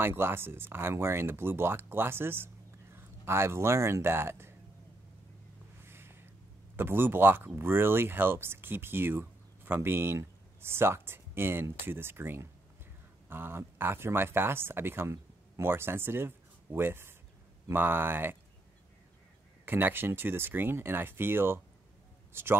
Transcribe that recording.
My glasses. I'm wearing the BluBlock glasses. I've learned that the blue block really helps keep you from being sucked into the screen. After my fast, I become more sensitive with my connection to the screen, and I feel strong.